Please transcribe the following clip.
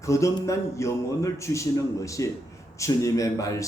거듭난 영혼을 주시는 것이 주님의 말씀.